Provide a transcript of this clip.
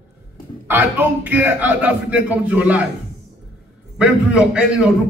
I don't care how that sickness comes to your life. Maybe through your enemy or through.